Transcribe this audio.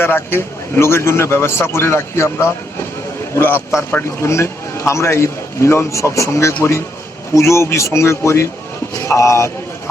রাখে, লোকের জন্য ব্যবস্থা করে রাখি আমরা পুরো আফতার পার্টির জন্যে। আমরা ঈদ মিলন সব সঙ্গে করি, পুজো বি সঙ্গে করি। আর